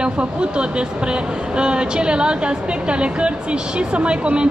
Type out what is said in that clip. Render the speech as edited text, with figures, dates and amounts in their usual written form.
Au făcut-o, despre celelalte aspecte ale cărții și să mai comentez.